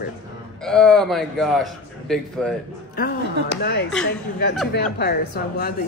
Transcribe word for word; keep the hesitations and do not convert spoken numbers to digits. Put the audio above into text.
Oh my gosh, Bigfoot. Oh, nice. Thank you. We've got two vampires, so I'm glad that